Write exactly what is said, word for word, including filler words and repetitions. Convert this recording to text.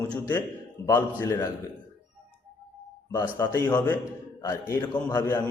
উঁচুতে বাল্ব জ্বেলে রাখবে, বাস তাতেই হবে। আর এইরকমভাবে আমি।